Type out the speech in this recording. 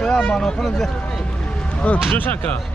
Ҷошака.